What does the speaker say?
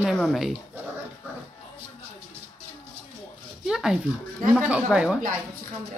Neem maar mee. Ja, Ivy. Je mag er ook bij hoor. Blijven, want ze gaan er.